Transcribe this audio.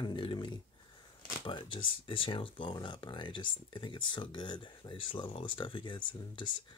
New to me, but just his channel's blowing up, and I think it's so good, and I just love all the stuff he gets, and just.